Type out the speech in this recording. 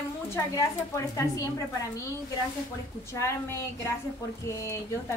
Muchas gracias por estar siempre para mí, gracias por escucharme, gracias porque yo también.